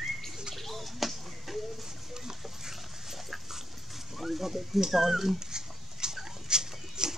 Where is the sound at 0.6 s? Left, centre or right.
Centre.